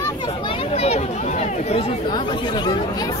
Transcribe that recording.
Ho preso il tata che era dentro.